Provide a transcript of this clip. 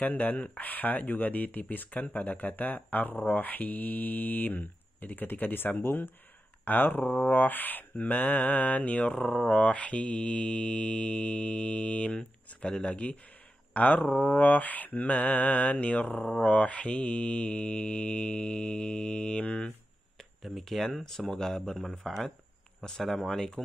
Dan ha juga ditipiskan pada kata Ar-Rahim. Jadi ketika disambung Ar-Rahmanir-Rahim. Sekali lagi Ar-Rahmanir-Rahim. Demikian, semoga bermanfaat. Wassalamualaikum.